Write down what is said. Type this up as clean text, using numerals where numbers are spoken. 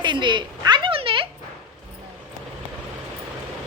పెట్టింది అని ఉంది.